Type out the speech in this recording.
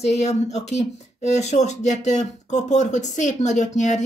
Célja, aki sorsjegyet kapar, hogy szép nagyot nyerjen.